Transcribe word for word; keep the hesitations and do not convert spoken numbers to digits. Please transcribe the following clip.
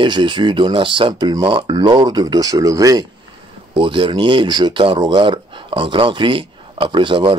Jésus donna simplement l'ordre de se lever. Au dernier, il jeta un regard, un grand cri, après avoir